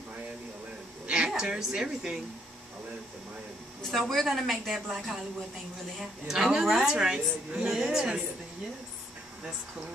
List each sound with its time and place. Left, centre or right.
1.0 s a woman's voice: centre
4.3 s a woman's voice: centre